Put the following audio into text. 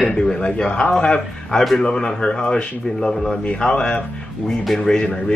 Been doing? Like, yo, how have I been loving on her? How has she been loving on me? How have we been raising our